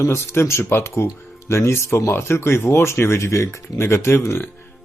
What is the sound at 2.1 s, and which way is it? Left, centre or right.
Speech, left.